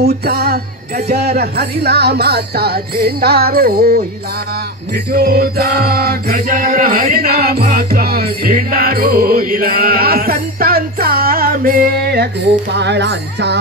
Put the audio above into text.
चा गजर हरिनामाचा झेंडा रोहिला. विठूचा गजर हरिनामाचा झेंडा रोहिला. संतांचा मेळ गोपाळांचा.